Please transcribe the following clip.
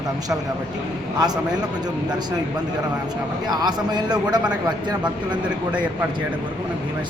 అంశాలు కాబట్టి ఆ సమయంలో కొంచెం దర్శనం ఇబ్బందికరమైన అంశం కాబట్టి ఆ సమయంలో కూడా మనకు వచ్చిన భక్తులందరికీ కూడా ఏర్పాటు చేయడం కొరకు మనం భీమేశ్వర.